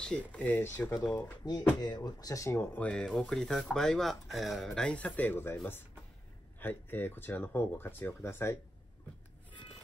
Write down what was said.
し、秋華洞に、お写真を、お送りいただく場合は、LINE 査定ございます。はい、こちらの方をご活用ください。